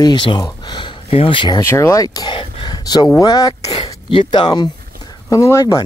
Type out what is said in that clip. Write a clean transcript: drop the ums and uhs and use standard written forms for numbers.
So, you know, share and share like. So whack your thumb on the like button.